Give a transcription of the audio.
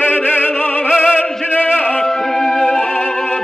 Della Vergine accumulava.